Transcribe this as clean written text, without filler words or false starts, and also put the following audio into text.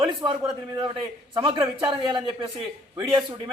Police వారు కూడా దీని మీద ఒకటి సమగ్ర విచారణ చేయాలని చెప్పేసి వీడిఎస్ డిమాండ్.